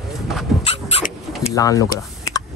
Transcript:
लाल नुकरा।